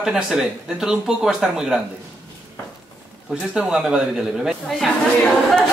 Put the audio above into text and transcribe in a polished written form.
Apenas se ve. Dentro dun pouco va a estar moi grande. Pois esta é unha ameba de vida libre. Veña.